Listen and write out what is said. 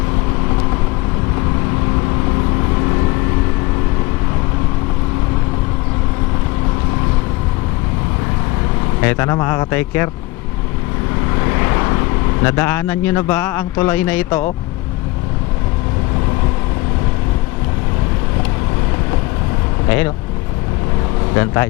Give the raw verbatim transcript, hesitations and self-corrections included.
Eto na mga ka-taker. Nadaanan nyo na ba ang tulay na ito? Ayun o. Doon tayo.